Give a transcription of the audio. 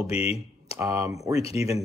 Or you could even